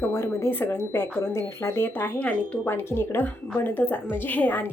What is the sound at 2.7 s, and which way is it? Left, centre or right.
Speech, left.